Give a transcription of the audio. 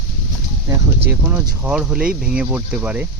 দেখো, যে কোনো ঝড় হলেই ভেঙে পড়তে পারে।